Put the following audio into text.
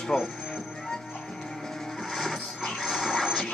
Pull.